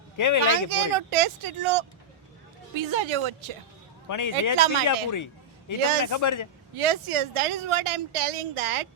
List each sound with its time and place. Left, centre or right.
0.2 s a man's voice: left
0.5 s speech: right
2.7 s speech: right
4.1 s a man's voice: left
4.5 s speech: right
5.1 s a sound: left
6.1 s a man's voice: left
6.7 s speech: right